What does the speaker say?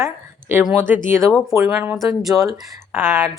এর মধ্যে দিয়ে দেবো পরিমাণ মতন জল। আর।